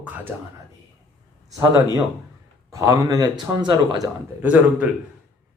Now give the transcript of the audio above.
가장하나니. 사단이요, 광명의 천사로 가장한다. 그래서 여러분들